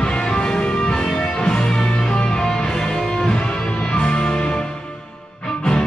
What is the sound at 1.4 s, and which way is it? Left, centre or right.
Music, left.